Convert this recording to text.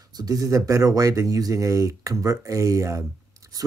So this is a better way than using a switch.